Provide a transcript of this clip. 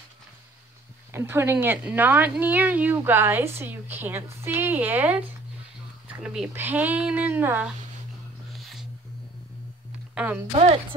And putting it not near you guys so you can't see it. It's gonna be a pain in the butt.